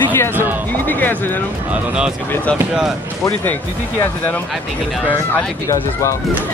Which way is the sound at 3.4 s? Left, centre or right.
Left.